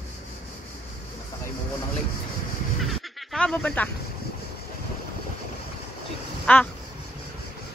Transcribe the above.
Pinasakay mo ko ng late. Saan ka pupunta? Ah.